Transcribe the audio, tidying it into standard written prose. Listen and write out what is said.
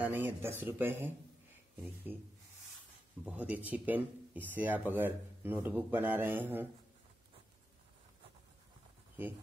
नहीं है, 10 रुपये है। देखिए बहुत ही अच्छी पेन, इससे आप अगर नोटबुक बना रहे हो, ये।